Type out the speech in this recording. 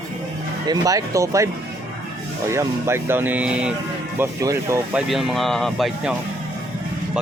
Yung bike, 2.5. O yan, bike daw ni Boss Joel, 2.5 yung mga bike niya. Oh.